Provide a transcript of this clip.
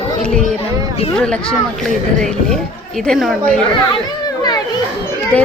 ಇಲ್ಲಿ ನಮ್ಮ ಇಬ್ಬರು ಲಕ್ಷ್ಮಿ ಮಕ್ಕಳು ಇದ್ದಾರೆ ಇಲ್ಲಿ. ಇದೆ ನೋಡಿ ನೀರು. ಇದೇ.